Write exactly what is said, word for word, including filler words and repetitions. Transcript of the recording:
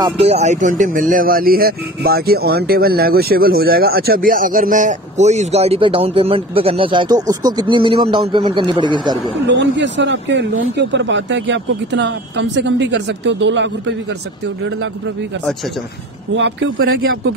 आपको ये आई ट्वेंटी मिलने वाली है, बाकी on table negotiable हो जाएगा। अच्छा भैया, अगर मैं कोई इस गाड़ी पे डाउन पेमेंट पे करना चाहे तो उसको कितनी minimum down payment करनी पड़ेगी इस गाड़ी पे? लोन के सर आपके लोन के ऊपर बात है कि आपको कितना, आप कम से कम भी कर सकते हो, दो लाख रुपए भी कर सकते हो, डेढ़ लाख रुपए भी कर सकते हो। अच्छा अच्छा, वो आपके ऊपर है कि आपको।